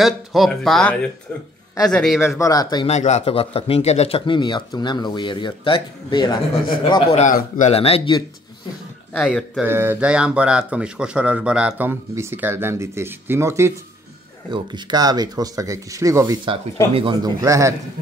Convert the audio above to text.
Jött, hoppá! 1000 éves barátaink meglátogattak minket, de csak mi miattunk, nem lóért jöttek. Bélánk az laborál velem együtt. Eljött Deján barátom és Kosaras barátom, viszik el Dendit és Timotit. Jó kis kávét, hoztak egy kis ligovicát, úgyhogy mi gondunk lehet.